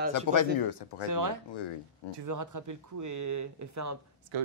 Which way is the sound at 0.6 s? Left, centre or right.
Left.